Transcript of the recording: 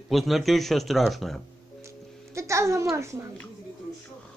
Вкуснотища страшная. Ты тоже можешь, мама.